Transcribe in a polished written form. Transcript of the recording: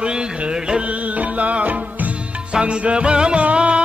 ஆறுகளெல்லாம் சங்கமமா.